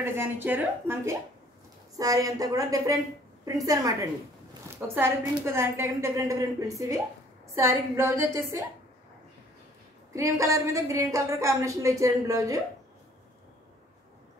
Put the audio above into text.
Design ఇచ్చారు మనకి. శారీ అంతా కూడా డిఫరెంట్ ప్రింట్స్ అనమాట అండి. ఒకసారి ప్రింట్ దాంట్లో లేకుండా different different prints ఇవి. శారీ బ్లౌజ్ వచ్చేసి క్రీమ్ కలర్ మీద గ్రీన్ కలర్ కాంబినేషన్లో ఇచ్చారండి బ్లౌజు.